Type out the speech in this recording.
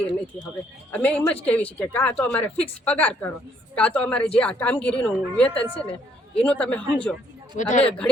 નથી. હવે અમે એમ જ કહેવી છે કે કાં તો અમારે ફિક્સ પગાર કરો, કાં તો અમારે જે આ કામગીરીનું વેતન છે ને એનું તમે સમજો. અમે ઘણી.